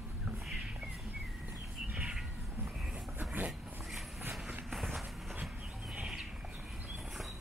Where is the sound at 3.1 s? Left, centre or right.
Right.